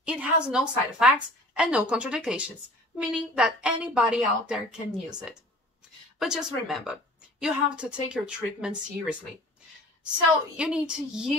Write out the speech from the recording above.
It has no side effects and no contraindications, meaning that anybody out there can use it. But just remember, you have to take your treatment seriously. So you need to